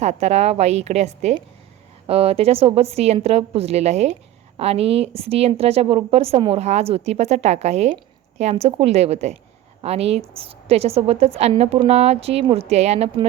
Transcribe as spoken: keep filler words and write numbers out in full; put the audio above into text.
सातारा, वाई इकडे असते. त्याच्यासोबत श्रीयंत्र पुजलेलं आहे आणि श्रीयंत्राच्या बरोबर समोर हा ज्योतिबाचा टाक आहे. हे आमचं कुलदैवत आहे आणि त्याच्यासोबतच अन्नपूर्णाची मूर्ती आहे. अन्नपूर्णा.